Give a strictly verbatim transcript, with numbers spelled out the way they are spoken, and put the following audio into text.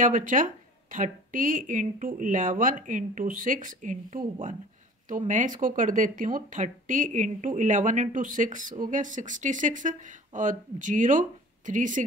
क्या बचा? Thirty into eleven into six into one. तो मैं इसको कर देती हूँ thirty into eleven into six हो गया सिक्सटी सिक्स और zero three six.